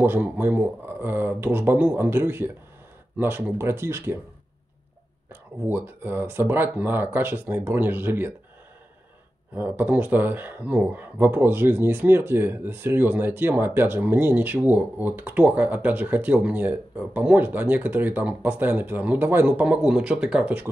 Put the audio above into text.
Поможем моему дружбану Андрюхе, нашему братишке, вот, собрать на качественный бронежилет. Потому что, ну, вопрос жизни и смерти, серьезная тема. Опять же, мне ничего, вот кто, опять же, хотел мне помочь, да, некоторые там постоянно писали: ну давай, ну помогу, ну что ты карточку